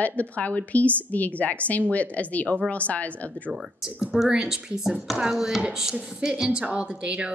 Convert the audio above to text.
Cut the plywood piece the exact same width as the overall size of the drawer. It's a 1/4 inch piece of plywood. It should fit into all the dado.